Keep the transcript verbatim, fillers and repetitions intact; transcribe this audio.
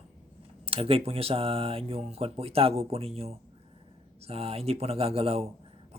Lagay po nyo sa inyong kwan po, itago po ninyo sa hindi po nagagalaw.